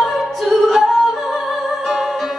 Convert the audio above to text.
To